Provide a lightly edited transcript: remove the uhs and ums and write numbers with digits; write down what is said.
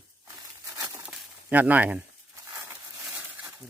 ยอดน้อยหั่น